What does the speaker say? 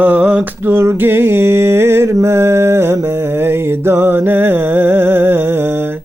Dur girme meydane.